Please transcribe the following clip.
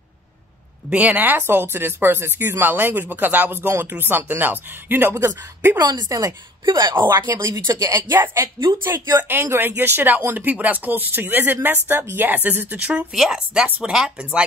Be an asshole to this person, excuse my language, because I was going through something else. You know, because people don't understand, like, people are like, oh, I can't believe you took your anger. Yes, and you take your anger and your shit out on the people that's closest to you. Is it messed up? Yes. Is it the truth? Yes. That's what happens.